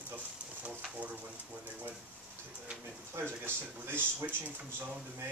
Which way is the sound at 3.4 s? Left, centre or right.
Right.